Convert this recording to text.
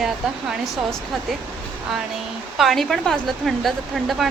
आता आणि सॉस खाते आणि पाणी पण पाजलं, थंड थंड पाणी.